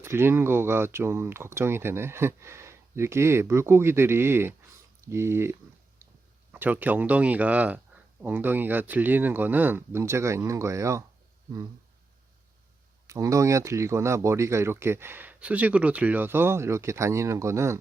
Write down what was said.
들리는 거가 좀 걱정이 되네. 이렇게 물고기들이 저렇게 엉덩이가 들리는 거는 문제가 있는 거예요. 엉덩이가 들리거나 머리가 이렇게 수직으로 들려서 이렇게 다니는 거는.